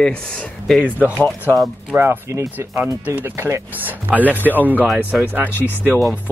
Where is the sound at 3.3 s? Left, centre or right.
Right.